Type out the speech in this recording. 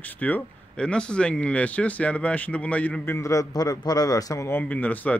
İstiyor. Nasıl zenginleşeceğiz? Yani ben şimdi buna 20 bin lira para versem onun 10 bin lirası zaten.